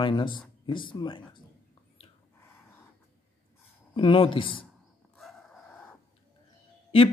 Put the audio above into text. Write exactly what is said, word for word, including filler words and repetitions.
Minus is minus. Know this. If.